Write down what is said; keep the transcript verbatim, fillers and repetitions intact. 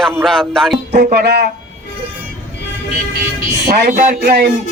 আমরা দাঁড়িয়ে করা, সাইবার ক্রাইম।